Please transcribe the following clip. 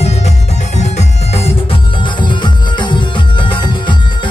(no speech)